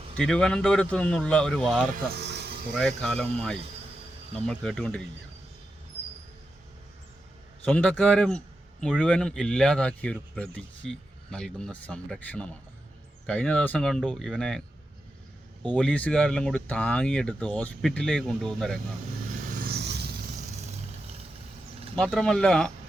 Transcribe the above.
തിരുവനന്തപുരത്ത് നിന്നുള്ള ഒരു വാർത്ത കുറേ കാലമായി നമ്മൾ കേട്ടുകൊണ്ടിരിക്കുകയാണ്. സ്വന്തക്കാരെ മുഴുവനും ഇല്ലാതാക്കിയ ഒരു പ്രതിക്ക് നൽകുന്ന സംരക്ഷണമാണ്. കഴിഞ്ഞ ദിവസം കണ്ടു, ഇവനെ പോലീസുകാരെല്ലാം കൂടി താങ്ങിയെടുത്ത് ഹോസ്പിറ്റലിലേക്ക് കൊണ്ടുപോകുന്ന രംഗമാണ്. മാത്രമല്ല,